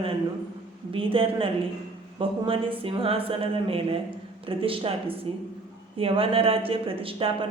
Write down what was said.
ಬೀದರ್ನಲ್ಲಿ ಬಹುಮನಿ ಸಿಂಹಾಸನದ ಮೇಲೆ ಪ್ರತಿಷ್ಠಾಪಿಸಿ ಯವನ ರಾಜ್ಯ ಪ್ರತಿಷ್ಠಾಪನೆ.